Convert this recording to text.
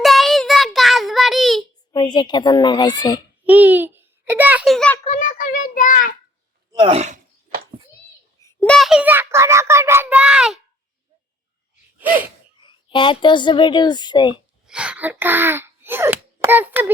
দেই যা গাছ বাড়ি ওই যে কেতন না গাইছে। দেহি যা কোন করবে যায়, দেহি যা কোন করবে যায়। হ্যাঁ, তো বেটে উঠছে আর কার তোর তো।